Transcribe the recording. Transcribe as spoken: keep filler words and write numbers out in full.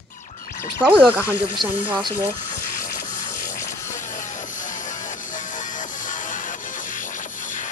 It's probably like a hundred percent impossible.